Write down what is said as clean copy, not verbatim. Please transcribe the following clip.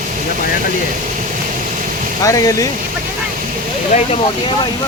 तुझ्या पायाखाली आहे. काय रे गेली? इथे मोठी आहे बा, ही बघ.